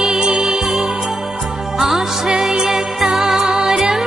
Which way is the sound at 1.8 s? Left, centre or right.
Centre.